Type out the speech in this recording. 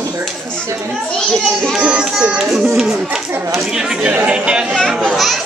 Did you get a picture of the cake yet?